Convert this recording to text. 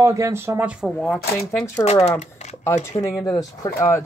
Again so much for watching. Thanks for tuning into this.